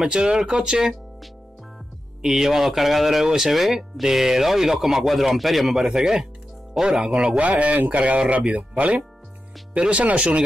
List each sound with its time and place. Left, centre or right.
0.1 s speech: right
2.2 s speech: centre
5.9 s speech: centre